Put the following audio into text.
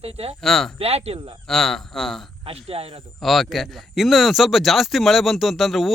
ಐತೆ. ಬ್ಯಾಟ್ ಇಲ್ಲ. ಹಾಂ ಹಾಂ ಅಷ್ಟೇ ಇರೋದು. ಓಕೆ, ಇನ್ನು ಸ್ವಲ್ಪ ಜಾಸ್ತಿ ಮಳೆ ಬಂತು ಅಂತಂದ್ರೆ.